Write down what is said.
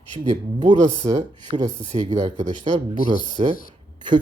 Şimdi burası, şurası sevgili arkadaşlar, burası kök.